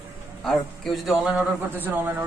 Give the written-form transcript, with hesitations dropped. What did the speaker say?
আর কেউ যদি online order করতে চান, অনলাইন।